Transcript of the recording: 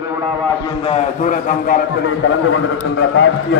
திருவிழாவாகிய இந்த சூரசம்காரத்திலே கலந்து கொண்டிருக்கின்ற காட்சி.